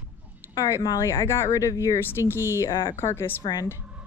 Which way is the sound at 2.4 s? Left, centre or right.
Left.